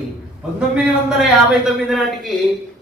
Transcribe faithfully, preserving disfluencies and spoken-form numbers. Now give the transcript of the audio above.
పంతొమ్మిది వందల యాభై తొమ్మిది నాటికి.